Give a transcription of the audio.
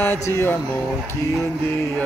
Tiwa moki onde.